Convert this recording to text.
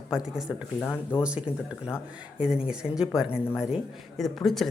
சப்பாத்திக்கும் தொட்டுக்கலாம், தோசைக்கும் தொட்டுக்கலாம். இதை நீங்கள் செஞ்சு பாருங்கள். இந்த மாதிரி இது பிடிச்சிருந்தா.